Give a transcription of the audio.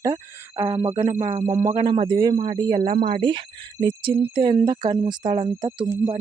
ಮಗನ ಮೊಮ್ಮಗನ ಮದುವೆ ಮಾಡಿ ಎಲ್ಲ ಮಾಡಿ ನಿಶ್ಚಿಂತೆಯಿಂದ ಕಣ್ಣು ಮುಚ್ತಾಳಂತ ತುಂಬಾ.